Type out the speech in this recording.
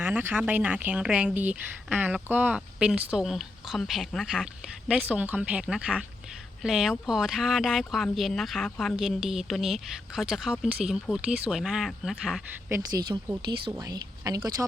นะคะ ใบหนาแข็งแรงดีแล้วก็เป็นทรง compact นะคะ ได้ทรง compact นะคะ แล้วพอถ้าได้ความเย็นนะคะ ความเย็นดีตัวนี้เขาจะเข้าเป็นสีชมพูที่สวยมากนะคะ เป็นสีชมพูที่สวย อันนี้ก็ชอบ